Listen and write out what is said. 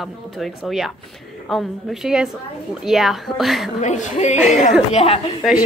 Doing. So yeah. Make sure you guys, yeah. Make sure you, yeah. Make sure.